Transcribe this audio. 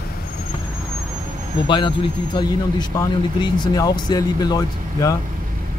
Wobei natürlich die Italiener und die Spanier und die Griechen sind ja auch sehr liebe Leute, ja.